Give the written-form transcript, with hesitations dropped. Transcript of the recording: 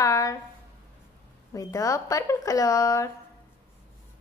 With the purple color.